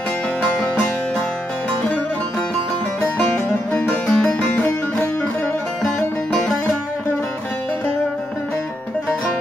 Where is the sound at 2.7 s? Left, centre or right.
Centre.